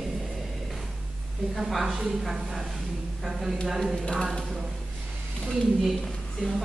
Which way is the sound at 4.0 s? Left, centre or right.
Centre.